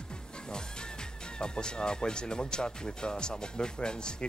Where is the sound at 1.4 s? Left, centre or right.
Centre.